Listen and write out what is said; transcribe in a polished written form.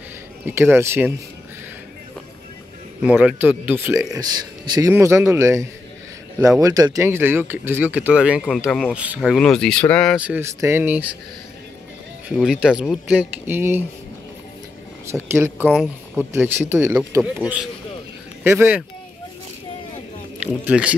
Y queda al 100. Morralito Dufles. Y seguimos dándole la vuelta al tianguis. Les digo que todavía encontramos algunos disfraces, tenis, figuritas bootleg y pues aquí el Kong bootlegcito y el octopus. Jefe, bootlegcito.